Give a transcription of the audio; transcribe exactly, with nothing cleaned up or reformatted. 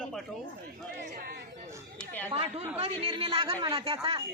पाठवून कधी निर्णय लागल म्हणा त्याचा.